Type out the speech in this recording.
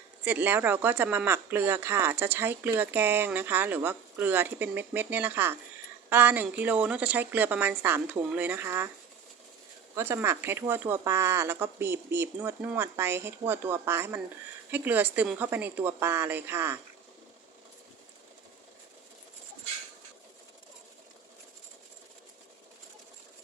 เสร็จแล้วเราก็จะมาหมักเกลือค่ะ จะใช้เกลือแกงนะคะ หรือว่าเกลือที่เป็นเม็ดๆเนี่ยแหละค่ะ ปลา1 กิโลนุชจะใช้เกลือประมาณ3ถุงเลยนะคะ ก็จะหมักให้ทั่วตัวปลา แล้วก็บีบบีบนวดนวดไปให้ทั่วตัวปลาให้เกลือซึมเข้าไปในตัวปลาเลยค่ะ